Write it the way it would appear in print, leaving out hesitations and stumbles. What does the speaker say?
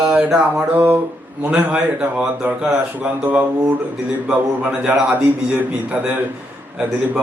এটা আমারও মনে হয় এটা হওয়ার দরকার। আর সুকান্ত বাবুর, দিলীপ বাবুর, মানে যারা আদি বিজেপি তাদের দিলীপ।